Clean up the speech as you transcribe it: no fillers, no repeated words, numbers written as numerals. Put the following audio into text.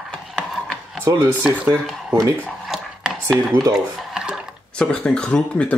So löst sich der Honig sehr gut auf. Jetzt habe ich den Krug mit dem